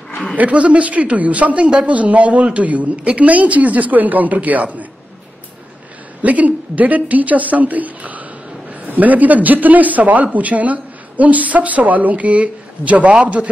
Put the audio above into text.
It was a mystery to you, something that was novel to you, एक नई चीज जिसको एनकाउंटर किया आपने। लेकिन did it teach us something? मैंने अभी तक जितने सवाल पूछे हैं ना, उन सब सवालों के जवाब जो थे।